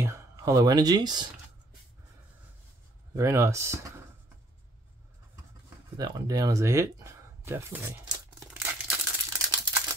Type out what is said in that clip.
Holo Energies. Very nice. Put that one down as a hit, definitely.